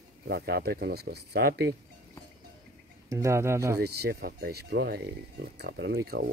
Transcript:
La capre, când au scos țapii. Da. Și zice, ce fac pe aici, ploaie, capra nu-i ca.